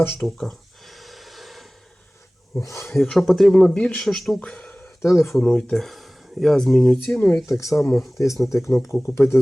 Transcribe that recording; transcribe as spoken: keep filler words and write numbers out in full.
Штука. Якщо потрібно більше штук, телефонуйте. Я зміню ціну і так само тиснете кнопку "Купити".